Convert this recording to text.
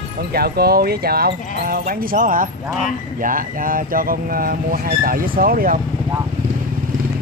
Con chào cô với chào ông. Bán vé số hả? Dạ. Dạ, cho con mua hai tờ vé số đi không? Dạ.